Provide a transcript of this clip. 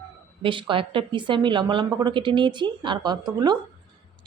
বেশ কয়েকটা পিস আমি লম্বা লম্বা করে কেটে নিয়েছি, আর কতগুলো।